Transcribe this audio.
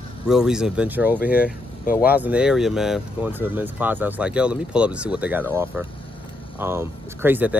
Real reason to venture over here. But while I was in the area, man, going to the men's closet, I was like, yo, let me pull up and see what they got to offer. It's crazy that they